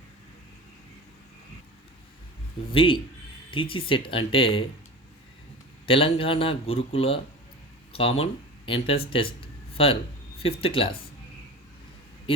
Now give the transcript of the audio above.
TG set అంటే Telangana Gurukula common entrance test for fifth class.